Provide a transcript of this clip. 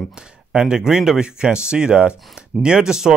And the green dot, you can see that near the source.